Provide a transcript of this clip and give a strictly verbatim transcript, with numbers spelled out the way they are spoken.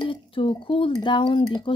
To cool down because.